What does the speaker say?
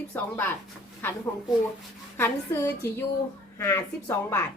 12 บาท ขันของปู่ขันซื้อจิอยู่52 บาท